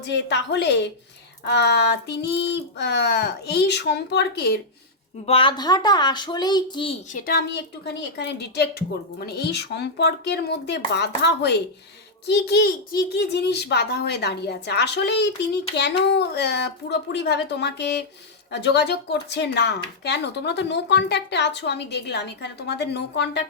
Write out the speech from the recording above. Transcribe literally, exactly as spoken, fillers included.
যে তাহলে তিনি এই সম্পর্কের বাধাটা আসলেই কি, সেটা আমি একটুখানি এখানে ডিটেক্ট করব। মানে এই সম্পর্কের মধ্যে বাধা হয়ে কি কি কি কি জিনিস বাধা হয়ে দাঁড়িয়ে আছে, আসলেই তিনি কেন পুরোপুরিভাবে তোমাকে যোগাযোগ করছে না, কেন? তোমরা তো নো কন্ট্যাক্টে আছো, আমি দেখলাম এখানে তোমাদের নো কন্ট্যাক্ট।